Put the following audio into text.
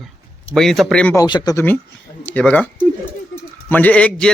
बहिणीचं प्रेम पाहू शकता तुम्ही. हे बघा, म्हणजे एक जे.